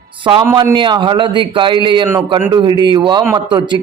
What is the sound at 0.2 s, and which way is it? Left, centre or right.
A man's voice, right.